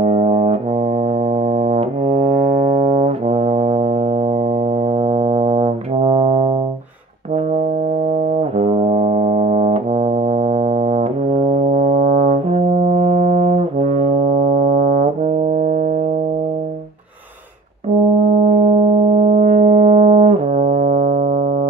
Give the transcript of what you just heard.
(no speech)